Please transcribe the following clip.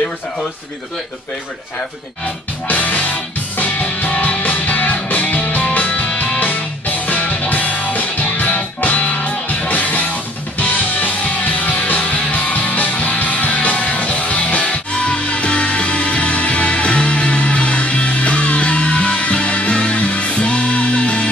They were supposed to be the favorite African.